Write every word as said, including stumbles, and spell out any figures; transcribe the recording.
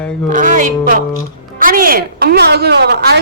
아, 이뻐. 아린, 엄마 얼굴 봐봐.